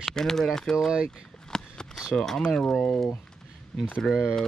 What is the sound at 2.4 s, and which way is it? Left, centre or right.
Speech, left.